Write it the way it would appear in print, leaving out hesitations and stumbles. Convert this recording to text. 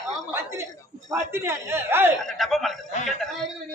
பத்தினி, பத்தினியா நீ? ஏய். அந்த டப்பா மலத்து.